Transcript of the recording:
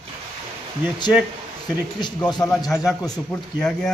ये चेक श्री कृष्ण गौशाला झाझा को सुपुर्द किया गया।